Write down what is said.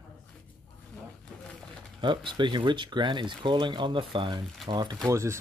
Oh, speaking of which, Gran is calling on the phone. I'll have to pause this.